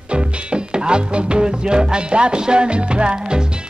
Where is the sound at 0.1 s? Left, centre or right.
Right.